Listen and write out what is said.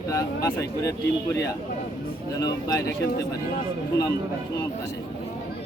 বাছাই করে টিম করিয়া যেন বাইরে খেলতে পারি, সুনাম সুনাম তাহে।